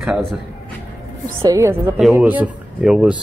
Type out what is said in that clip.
Casa. Não sei, às vezes a pandemia. Eu uso.